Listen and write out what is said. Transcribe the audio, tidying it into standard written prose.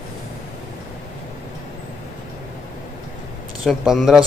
इसमें 15